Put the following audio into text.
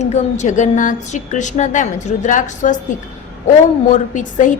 જગન્નાથ, શ્રી કૃષ્ણ તેમજ રુદ્રાક્ષ, સ્વસ્તિક, ઓમ, મોરપીંછ સહિત.